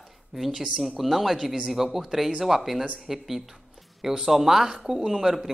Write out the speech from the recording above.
25 não é divisível por 3, eu apenas repito. Eu só marco o número primo.